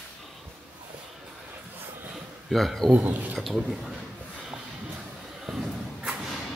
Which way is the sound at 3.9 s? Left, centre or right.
Centre.